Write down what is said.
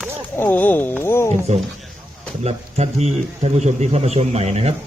โอ้โห เป็นส่ง สำหรับท่านผู้ชมที่เข้ามาชมใหม่นะครับ